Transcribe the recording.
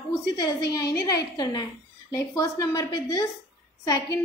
उसी तरह से यहाँ इन्हें राइट करना है। Like first number पे this, second.